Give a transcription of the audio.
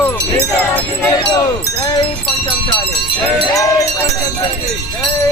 ಜೈ Panchamasali, ಜೈ Panchamasali, ಜೈ.